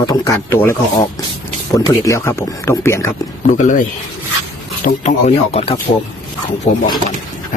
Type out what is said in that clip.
ต้องการโตแล้วก็ออก ผลผลิตแล้วครับผมต้องเปลี่ยนครับดูกันเลย ต้องเอาเนี้ออกก่อนครับโฟมของโฟมออกก่อน